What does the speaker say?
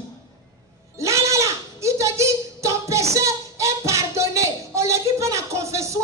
Là, là, là, il te dit, ton péché est pardonné. Oleki mpe na confession.